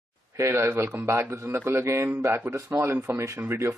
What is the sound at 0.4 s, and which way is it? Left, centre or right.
Speech, right.